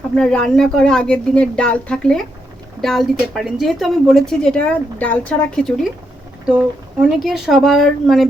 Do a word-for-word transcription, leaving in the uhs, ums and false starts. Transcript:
আপনার রান্না করা আগের দিনের ডাল থাকলে ডাল দিতে পারেন। যেহেতু আমি বলেছি যে এটা ডাল ছাড়া খিচুড়ি, তো অনেকের সবার মানে।